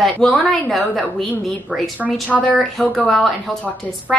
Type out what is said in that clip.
Will and I know that we need breaks from each other. He'll go out and he'll talk to his friends.